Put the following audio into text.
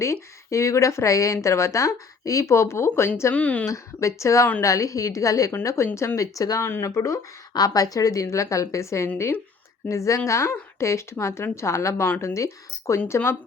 ఇవి కూడా ఫ్రై అయిన తర్వాత ఈ పోపు కొంచెం వెచ్చగా ఉండాలి, హీట్గా లేకుండా కొంచెం వెచ్చగా ఉన్నప్పుడు ఆ పచ్చడి దీంట్లో కలిపేసేయండి. నిజంగా టేస్ట్ మాత్రం చాలా బాగుంటుంది. కొంచెము.